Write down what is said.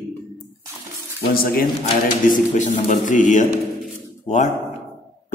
Once again I write this equation number 3 here. What?